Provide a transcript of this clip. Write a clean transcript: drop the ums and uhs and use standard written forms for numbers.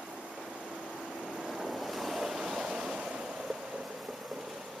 (no speech)